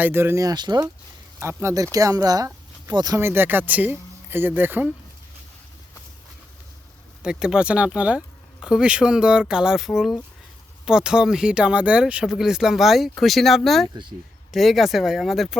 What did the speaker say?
ভাই ধরে নিয়ে আসলো। আপনাদেরকে আমরা প্রথমে দেখাচ্ছি, এই যে দেখুন, দেখতে পাচ্ছেন আপনারা, খুবই সুন্দর কালারফুল প্রথম হিট আমাদের শফিকুল ইসলাম ভাই। খুশি না আপনার? খুশি। ঠিক আছে ভাই, আমাদের।